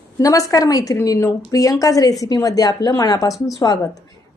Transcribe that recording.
नमस्कार मैत्रिणींनो, प्रियंकाज रेसिपीमध्ये आपलं मनापासून स्वागत.